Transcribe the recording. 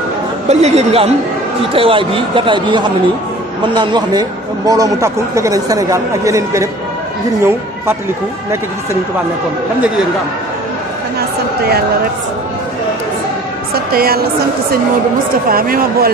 Ban yëg-yëg nga am ci teewaay bi, jataay bi nga xam ne nii mën naan wax ne mbooloo mu takku jóge nañ Sénégal ak yeneen béréb ngir ñëw fàttaliku nekk ci Serigne Touba nekkoon? Ban yëg-yëg nga am? Xanaa sant Yàlla rek, sant Yàlla, sant sëñ Modou Moustapha mi ma boole.